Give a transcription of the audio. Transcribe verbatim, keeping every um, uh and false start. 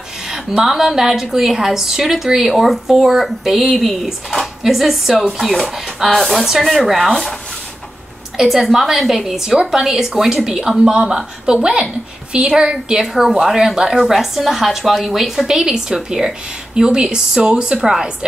Mama magically has two to three or four babies. This is so cute. Uh, let's turn it around. It says, Mama and babies, your bunny is going to be a mama. But when? Feed her, give her water, and let her rest in the hutch while you wait for babies to appear. You'll be so surprised.